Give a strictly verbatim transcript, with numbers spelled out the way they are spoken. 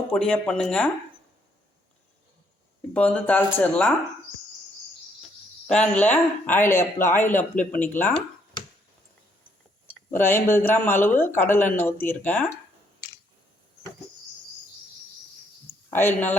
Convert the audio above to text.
பொடியாக பண்ணுங்கள். இப்போ வந்து தாளிச்சிடலாம். பேனில் oil apply oil apply பண்ணிக்கலாம். ஒரு ஐம்பது கிராம் அளவு கடலை எண்ணெய் ஊற்றிருக்கேன். ஆயில் நல்லா.